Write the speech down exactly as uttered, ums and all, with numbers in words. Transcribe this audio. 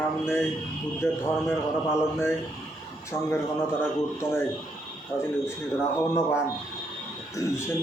নেই, বুদ্ধের ধর্মের কোনো পালন নেই, সঙ্গের কোনো তারা গুরুত্ব নেই, তারা চিনি তারা অন্য পান।